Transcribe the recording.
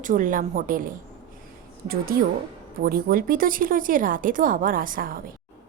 চললাম হোটেলে। যদিও পরিকল্পিত ছিল যে রাতে তো আবার আসা হবে।